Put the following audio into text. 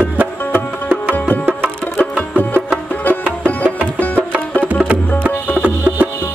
(no speech)